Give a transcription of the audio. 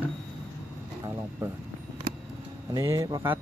ลองเปิด อันนี้พ่อค้า